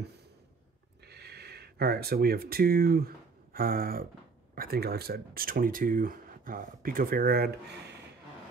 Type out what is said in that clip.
All right, so we have two, I think like I said, it's 22 picofarad.